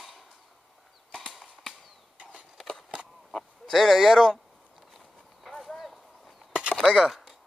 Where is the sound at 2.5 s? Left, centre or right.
Centre.